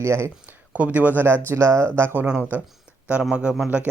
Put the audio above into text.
आहे. खूप दिवस झाले आजीला दाखवलं नव्हतं, तर मग म्हणलं की.